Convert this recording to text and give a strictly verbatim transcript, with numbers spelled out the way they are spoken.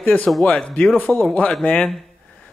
This or what? Beautiful or what, man?